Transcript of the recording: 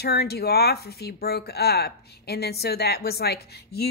Turned you off if you broke up. And then so that was like, you.